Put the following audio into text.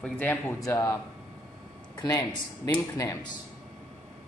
For example, the clamps, limb clamps.